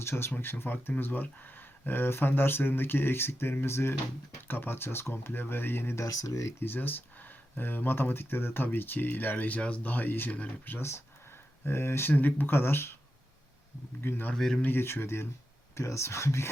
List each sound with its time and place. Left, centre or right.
0.0 s speech: left
6.0 s speech: left
6.6 s speech: left
9.6 s speech: left
10.7 s speech: left
12.1 s speech: left
14.0 s speech: left
14.3 s speech: centre
14.6 s speech: left
15.7 s speech: left